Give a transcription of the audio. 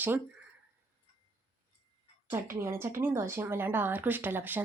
ചട്നിയാണ്. ചട്നിയും ദോശയും വല്ലാണ്ട് ആർക്കും ഇഷ്ടമല്ല. പക്ഷേ.